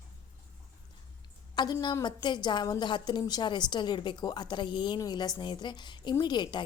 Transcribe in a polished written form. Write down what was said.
ಅದನ್ನು ಮತ್ತೆ ಒಂದು 10 ನಿಮಿಷ ರೆಸ್ಟಲ್ಲಿ ಇಡಬೇಕು, ಆ ಥರ ಏನೂ ಇಲ್ಲ ಸ್ನೇಹಿತರೆ. ಇಮಿಡಿಯೇಟಾಗಿ.